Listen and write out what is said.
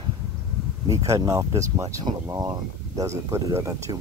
Me cutting off this much on the lawn doesn't put it under too